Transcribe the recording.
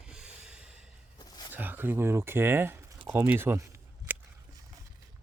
자, 그리고 이렇게 거미손.